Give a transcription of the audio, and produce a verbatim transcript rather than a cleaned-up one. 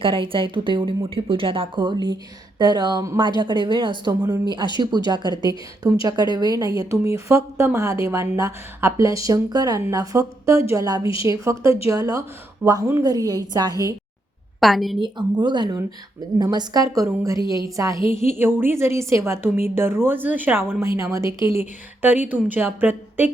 करायचं आहे, तू तर एवढी मोठी पूजा दाखवली, तर माझ्याकडे वेळ असतो म्हणून मी अशी पूजा करते. तुमच्याकडे वेळ नाही आहे, तुम्ही फक्त महादेवांना, आपल्या शंकरांना फक्त जलाभिषेक, फक्त जल वाहून घरी यायचं आहे. पाण्याने अंघोळ घालून नमस्कार करून घरी यायचं आहे. ही एवढी जरी सेवा तुम्ही दररोज श्रावण महिन्यामध्ये केली तरी तुमच्या प्रत्येक